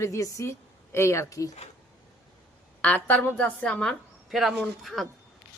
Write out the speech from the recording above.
দিয়েছি, এই আর কি। আর তার মধ্যে আছে আমার ফেরামন ফাঁদ।